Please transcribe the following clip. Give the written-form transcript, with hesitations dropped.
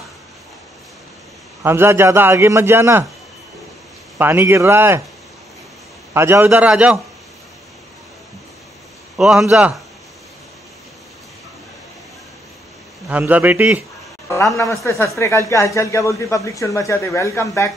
हमजा ज़्यादा आगे मत जाना, पानी गिर रहा है। आ जाओ इधर आ जाओ। ओ हमजा, हमजा बेटी। सलाम नमस्ते, सत श्री अकाल, क्या हालचाल, क्या बोलती पब्लिक, चुल मचा दे। Welcome back.